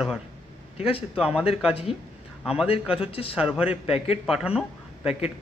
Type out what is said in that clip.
ঠিক আছে? তো আমাদের কাজ কি? আমাদের কাজ হচ্ছে সার্ভারে প্যাকেট পাঠানো, প্যাকেট।